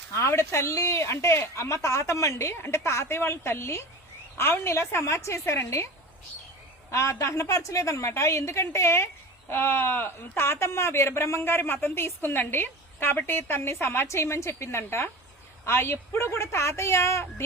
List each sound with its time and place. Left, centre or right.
0.1 s speech: left
6.9 s a woman's voice: left